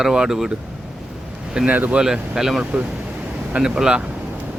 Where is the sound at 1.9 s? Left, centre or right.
Centre.